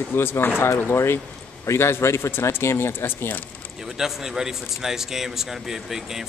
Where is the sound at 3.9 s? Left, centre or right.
Centre.